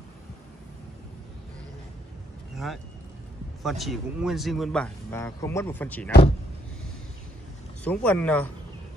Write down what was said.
Đấy. Phần chỉ cũng nguyên zin nguyên bản và không mất một phần chỉ nào. Xuống phần.